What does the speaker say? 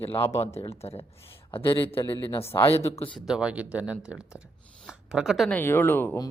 ಲಾಭ ಅಂತ ಹೇಳ್ತಾರೆ. ಅದೇ ರೀತಿಯಲ್ಲಿ ಇಲ್ಲಿ ನಾನು ಸಾಯೋದಕ್ಕೂ ಸಿದ್ಧವಾಗಿದ್ದೇನೆ ಅಂತ ಹೇಳ್ತಾರೆ. ಪ್ರಕಟಣೆ 7:9.